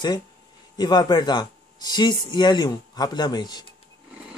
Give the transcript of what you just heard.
E vai apertar X e L1 rapidamente.